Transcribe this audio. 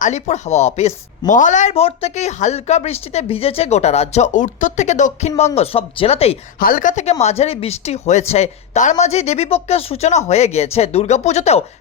আলিপুর হাওয়া অফিস। মহালয়ের ভোর থেকেই হালকা বৃষ্টিতে ভিজেছে গোটা রাজ্য। উত্তর থেকে দক্ষিণবঙ্গ সব জেলাতেই হালকা থেকে মাঝারি বৃষ্টি হয়েছে। তার মাঝেই দেবীপক্ষের সূচনা হয়ে গিয়েছে। দুর্গাপুজোতেও।